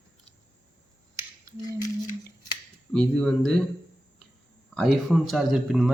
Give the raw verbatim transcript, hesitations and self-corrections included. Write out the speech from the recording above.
இது வந்து iPhone charger பின்.